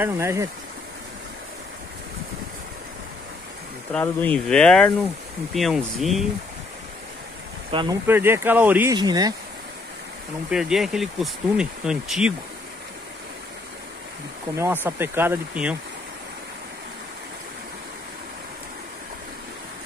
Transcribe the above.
Né, gente? Entrada do inverno, um pinhãozinho, para não perder aquela origem, né? Para não perder aquele costume antigo de comer uma sapecada de pinhão.